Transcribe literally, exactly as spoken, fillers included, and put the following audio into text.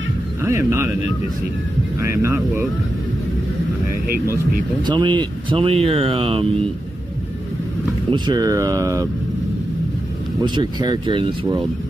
I am not an N P C. I am not woke. I hate most people. Tell me, tell me your, um, what's your, uh, what's your character in this world?